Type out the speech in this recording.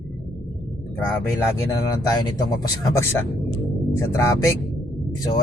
Grabe, lagi na lang tayo nitong mapasabak sa traffic. So